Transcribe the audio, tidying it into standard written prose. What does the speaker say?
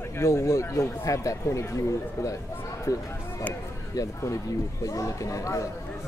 You'll have that point of view or that, like, yeah, the point of view of what you're looking at. Yeah.